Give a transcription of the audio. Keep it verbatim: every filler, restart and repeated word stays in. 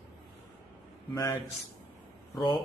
Max Pro.